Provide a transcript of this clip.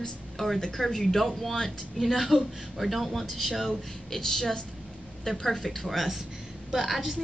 Or the curves you don't want, you know, or don't want to show. It's just, they're perfect for us. But I just need